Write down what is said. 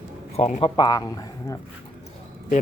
ของพระปรางนะครับ